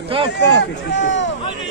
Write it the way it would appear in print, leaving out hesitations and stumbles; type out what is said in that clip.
Kaffa.